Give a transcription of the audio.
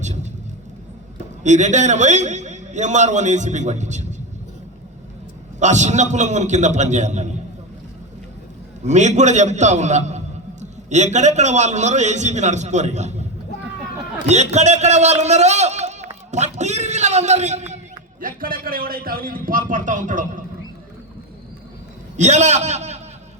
ఈ రెడ్డి ఆయన పోయి ఎంఆర్ఓని ఏసీబీకి పట్టించాడు. ఆ చిన్న కులం కింద పనిచేయాలని మీకు కూడా చెప్తా ఉన్నా, ఎక్కడెక్కడ వాళ్ళు ఉన్నారో ఏసీబీ నడుచుకోరు. ఇక ఎక్కడెక్కడ వాళ్ళు ఉన్నారో పట్టీరు వీళ్ళందరినీ. ఎక్కడెక్కడ ఎవడైతే అవినీతికి పాల్పడతా ఉంటాడో ఎలా.